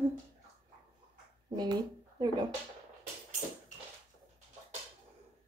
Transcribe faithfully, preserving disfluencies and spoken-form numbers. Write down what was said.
Maybe. There we go.